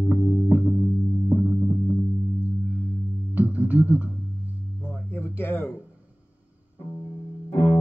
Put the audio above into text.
Right, here we go.